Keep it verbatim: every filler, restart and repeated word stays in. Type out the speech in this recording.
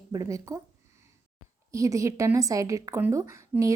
ಬಿಡಬೇಕು. ಇದು ಹಿಟ್ಟನ್ನು ಸೈಡ್ ಇಟ್ಕೊಂಡು ನೀರು.